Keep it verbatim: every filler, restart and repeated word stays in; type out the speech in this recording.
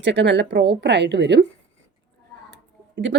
ഒക്കെ നല്ല പ്രോപ്പറായിട്ട് വരും. ഇതിപ്പോൾ.